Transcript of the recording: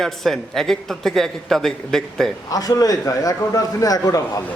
আসছেন, এক একটা থেকে এক একটা দেখতে। আসলে তাই, একটা থেকে একটা ভালো।